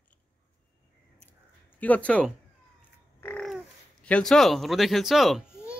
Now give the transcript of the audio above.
কি করছো? খেলছো? রোদে খেলছো?